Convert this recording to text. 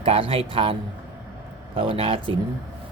การให้ทาน ภาวนาศีล